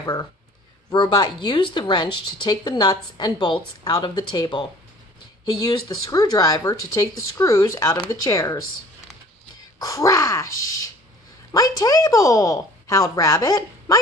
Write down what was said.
Robot used the wrench to take the nuts and bolts out of the table. He used the screwdriver to take the screws out of the chairs. Crash! My table! Howled Rabbit. My